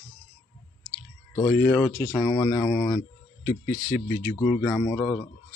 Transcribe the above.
ତ ଇଏ ହେଉଛି ସାଙ୍ଗମାନେ, ଆମ NTPC Bijgur ଗ୍ରାମର।